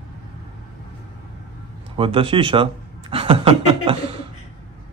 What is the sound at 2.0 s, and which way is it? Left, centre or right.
Speech, centre.